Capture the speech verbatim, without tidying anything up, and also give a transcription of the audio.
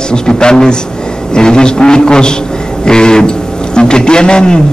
hospitales, edificios públicos, eh, y que tienen.